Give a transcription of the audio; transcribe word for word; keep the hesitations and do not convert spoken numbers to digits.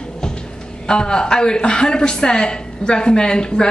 Uh, I would one hundred percent recommend.